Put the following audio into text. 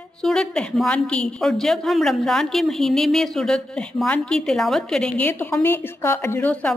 सूरत रहमान की। और जब हम रमज़ान के महीने में सूरत रहमान की तिलावत करेंगे तो हमें इसका अजर।